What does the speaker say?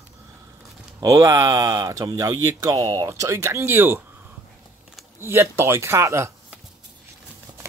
好啦，仲有呢個最緊要呢一袋卡啊！